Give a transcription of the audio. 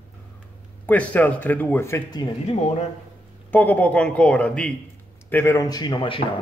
Queste altre due fettine di limone, poco poco ancora di peperoncino macinato.